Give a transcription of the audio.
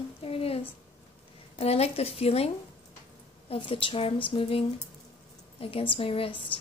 There it is. And I like the feeling of the charms moving against my wrist.